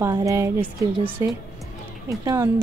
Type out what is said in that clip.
आ रहा है, जिसकी वजह से एक ना।